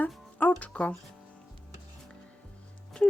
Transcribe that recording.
Oczko. Czyli